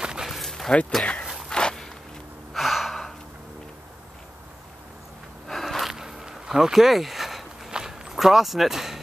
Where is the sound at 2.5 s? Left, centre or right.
Centre.